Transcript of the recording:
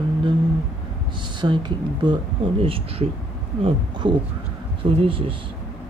Psychic Bird. Oh, this is trick. Oh, cool. So this is.